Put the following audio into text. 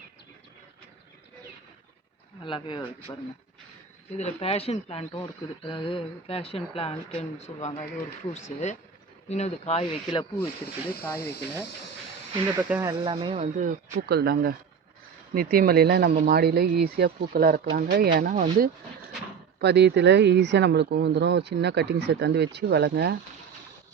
நல்லாவே வருது பாருங்கள். இதில் பேஷன் பிளான்ட்டும் இருக்குது. அதாவது பேஷன் பிளான்ட்டுன்னு சொல்லுவாங்க, அது ஒரு ஃப்ரூட்ஸு. இன்னும் இது காய் வைக்கல, பூ வச்சுருக்குது, காய் வைக்கல. இந்த பக்கம் எல்லாமே வந்து பூக்கள் தாங்க. நித்தியமல்லியில் நம்ம மாடியில் ஈஸியாக பூக்களாக இருக்கலாங்க. ஏன்னா வந்து பதியத்தில் ஈஸியாக நம்மளுக்கு வந்துடும். ஒரு சின்ன கட்டிங்ஸை தந்து வச்சு வளங்க.